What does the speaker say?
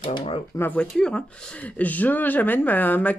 ma voiture, hein, j'amène ma